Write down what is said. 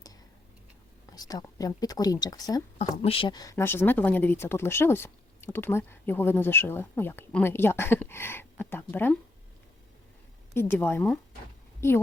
Ось так, прям під корінчик все. Ага, ми ще наше зметування, дивіться, тут лишилось. Отут ми його, видно, зашили. Ну як, ми, я. А так, беремо, піддіваємо і його.